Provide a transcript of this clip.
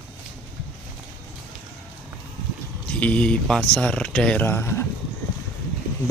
Di pasar daerah.